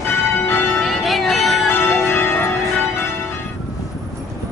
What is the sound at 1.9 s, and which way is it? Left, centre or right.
Change ringing, left.